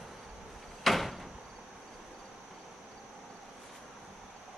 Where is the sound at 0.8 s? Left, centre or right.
Centre.